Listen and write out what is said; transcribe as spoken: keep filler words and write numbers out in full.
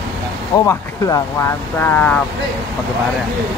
Oh, Magelang, mantap penggemarnya.